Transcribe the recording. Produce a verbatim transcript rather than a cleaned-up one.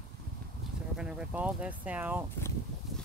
So we're gonna rip all this out.